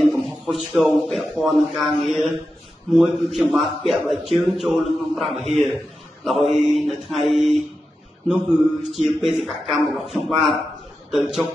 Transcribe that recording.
កំហុសខុសឆ្គងពាក់ព័ន្ធនឹងការងារមួយ គឺខ្ញុំបាទពាក់ស្បែកជើងចូលនៅក្នុងព្រះវិហារ ដោយនៅថ្ងៃនោះគឺជាបេសកកម្មរបស់ខ្ញុំបាទទៅចុះ។